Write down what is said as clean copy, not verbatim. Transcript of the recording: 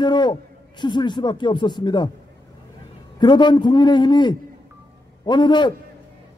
추스릴 수밖에 없었습니다. 그러던 국민의힘이 어느덧